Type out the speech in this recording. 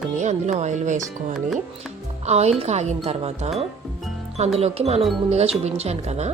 అందులో ఆయిల్ వేసుకోవాలి. ఆయిల్ కాగిన తర్వాత అందులోకి మనం ముందుగా చూపించాను కదా,